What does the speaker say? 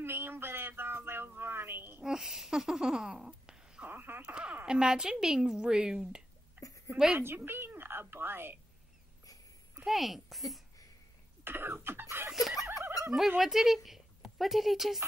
Mean, but it's also funny. Imagine being rude. Imagine being a butt. Thanks. Poop. Wait, what did he just